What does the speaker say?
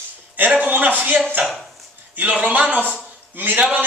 Era como una fiesta. Y los romanos miraban.